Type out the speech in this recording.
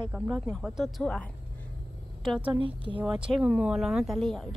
Kom nplog nyuam qhuav tuaj txhub av rau txoj niag kev uas tsheb mus mus los no tas li.